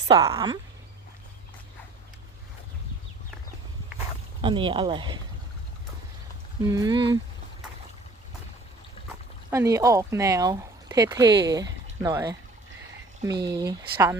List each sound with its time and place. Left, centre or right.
0.1 s speech: centre
4.4 s speech: centre
6.6 s speech: centre
9.5 s speech: centre